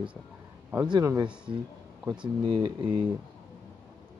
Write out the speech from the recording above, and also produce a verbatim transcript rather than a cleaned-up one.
Sa. M ap di nou mèsi, kontinye e.